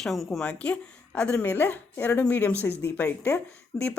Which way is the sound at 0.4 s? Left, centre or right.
Centre.